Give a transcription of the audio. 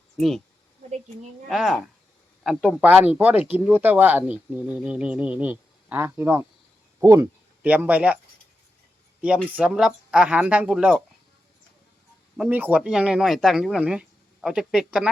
นี่ ไม่ได้กินง่ายๆ อันต้มปลานี่พอได้กินอยู่ แต่ว่าอันนี้ นี่ อ่ะ พี่น้อง พุ้น เตรียมไว้แล้ว เตรียมสำหรับอาหารทางพุ้นแล้ว มันมีขวดอีหยังน้อยๆ ตั้งอยู่นั่นเฮ้ย เอาจักเป๊กกันนะ